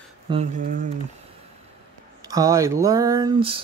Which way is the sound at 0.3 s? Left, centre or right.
Right.